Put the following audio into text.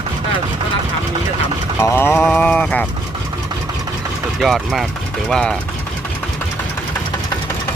ถ้ารับทำมีจะทำ อ๋อครับ สุดยอดมากถือว่า